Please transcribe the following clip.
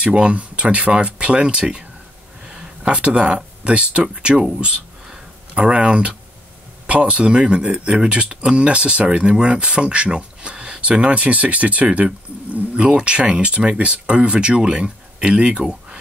21, 25, plenty. After that, they stuck jewels around parts of the movement that they were just unnecessary and they weren't functional. So in 1962, the law changed to make this over-jeweling illegal.